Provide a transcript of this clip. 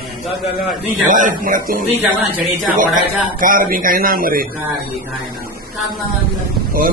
Life म्हळ्यार तूं तुवें केला चेडयेच्या वडाच्या. कार बी कांय ना मरे. कार बी कांय ना, कार ना.